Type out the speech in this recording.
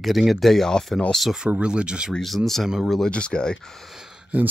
Getting a day off, and also for religious reasons. I'm a religious guy. And